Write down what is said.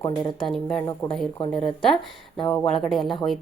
ಹೀರ್ಕೊಂಡಿರುತ್ತೆ, ನಿಂಬೆಹಣ್ಣು ಕೂಡ ಹೀರ್ಕೊಂಡಿರುತ್ತೆ. ನಾವು ಒಳಗಡೆ ಎಲ್ಲ.